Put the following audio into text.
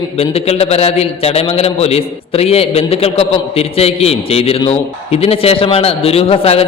ബന്ധുക്കളുടെ പരാതിയിൽ ചടയമംഗലം പോലീസ് സ്ത്രീയെ ബന്ധുക്കൾക്കൊപ്പം തിരിച്ചയക്കുകയും ചെയ്തിരുന്നു. ഇതിനുശേഷമാണ് ദുരൂഹ.